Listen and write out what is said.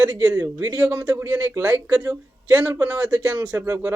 કરી દેજો. વિડીયો ગમે તો વિડીયોને એક લાઇક કરજો, ચેનલ પર નવા હોય તો ચેનલ સબસ્ક્રાઈબ કરો.